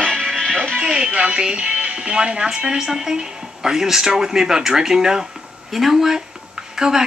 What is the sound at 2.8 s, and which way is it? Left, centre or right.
Dishes, centre.